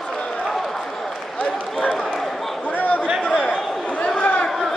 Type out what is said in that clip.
Корема, Викторе! Корема!